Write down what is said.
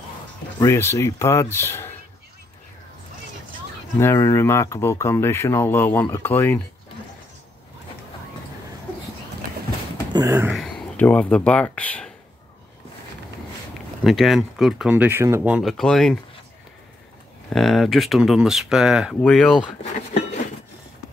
Rear seat pads, they're in remarkable condition, although want a clean. Do have the backs, and again, good condition that want a clean. Just undone the spare wheel.